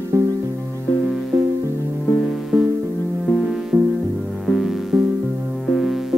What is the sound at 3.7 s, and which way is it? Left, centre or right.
Music, right.